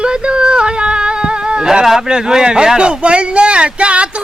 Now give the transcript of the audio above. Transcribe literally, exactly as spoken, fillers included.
હાલો, આપણે જોઈએ આવી, હાલો. હરખું બોલ ને, ક્યાં.